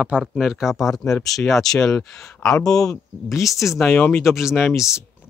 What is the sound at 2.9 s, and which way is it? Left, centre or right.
Speech, left.